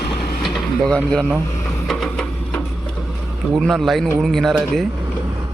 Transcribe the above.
बघा मित्रांनो, पूर्ण लाईन ओढून घेणार आहे ते.